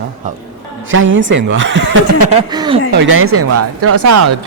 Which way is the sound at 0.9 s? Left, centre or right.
Right.